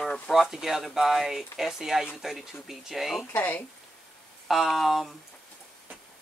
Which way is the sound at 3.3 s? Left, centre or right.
Left.